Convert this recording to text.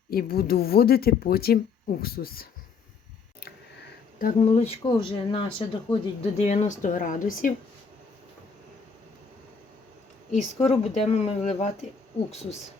І буду вводити потім уксус. Так, молочко вже наше доходить до 90 градусів. І скоро будемо ми вливати уксус.